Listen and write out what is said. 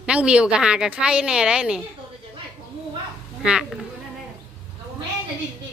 นางวิวก็หากะไข่แน่ได้นี่ ฮะ